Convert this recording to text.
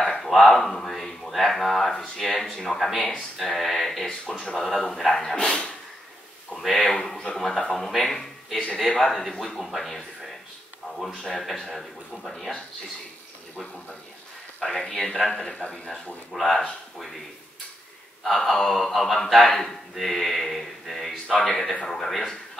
Actual, no només moderna, eficient, sinó que a més és conservadora d'un gran llegat. Com bé us he comentat fa un moment, és hereva de 18 companyies diferents. Alguns pensareu, 18 companyies? Sí, són 18 companyies. Perquè aquí entren telecabines, funiculars, vull dir, el ventall de història que té Ferrocarrils.